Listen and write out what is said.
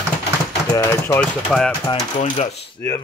Yeah, it tries to pay out pound coins. That's the other.